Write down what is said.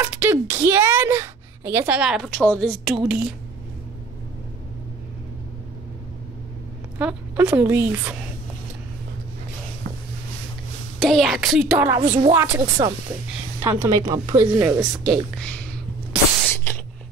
Again? I guess I gotta patrol this duty. Huh? I'm from leave. They actually thought I was watching something. Time to make my prisoner escape.